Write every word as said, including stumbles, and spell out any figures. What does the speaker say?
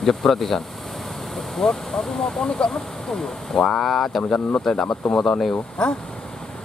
Jebrot pisan. Jebot, tapi motone gak metu yo. Wah, jam cenut ndak metu motone iku. Hah?